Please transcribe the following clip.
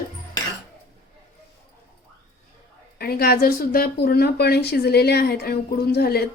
आणि गाजरसुद्धा पूर्णपणे शिजलेले आहेत आणि उकडून झालेत.